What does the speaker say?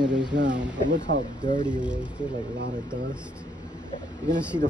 It is now, but look how dirty it was. There's like a lot of dust. You're gonna see the